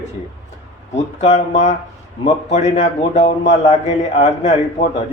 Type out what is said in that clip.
છે. ભૂતકાળમાં મગફળીના ગોડાઉનમાં લાગેલી આગના રિપોર્ટ હજી.